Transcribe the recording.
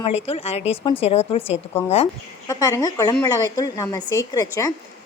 மல்லித்தூள், அரை டீஸ்பூன் சீரகத்தூள் சேர்த்துக்கோங்க. இப்போ பாருங்கள், குழம்பு மிளகாய்த்தூள் நம்ம சேர்க்குறச்ச.